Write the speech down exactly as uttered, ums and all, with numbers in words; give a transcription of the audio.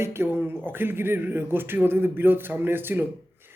এবং অখিল গিরির গোষ্ঠীর মধ্যে কিন্তু বিরোধ সামনে এসেছিল।